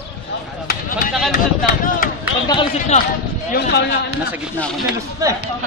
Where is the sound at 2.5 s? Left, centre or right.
Left.